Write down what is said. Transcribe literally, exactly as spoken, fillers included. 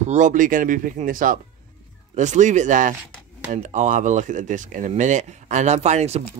Probably gonna be picking this up. Let's leave it there, and I'll have a look at the disc in a minute. And I'm finding some